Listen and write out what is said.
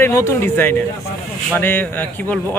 নতুন ডিজাইনের, মানে কি বলবো।